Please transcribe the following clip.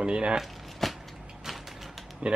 นี้นะฮะ นี่นะ